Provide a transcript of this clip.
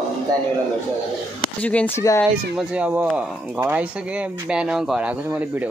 जाने बेला भइसक्यो। You can see guys, म चाहिँ अब घर आइसकेँ। बिहान घर आएको चाहिँ मैले भिडियो।